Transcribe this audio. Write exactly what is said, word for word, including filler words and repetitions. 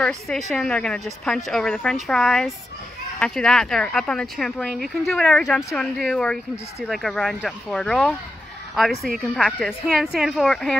First station, they're gonna just punch over the French fries. After that, they're up on the trampoline. You can do whatever jumps you wanna do, or you can just do like a run, jump forward, roll. Obviously, you can practice handstand forward, hand.